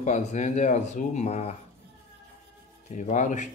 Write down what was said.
Fazendo é azul mar. Tem vários.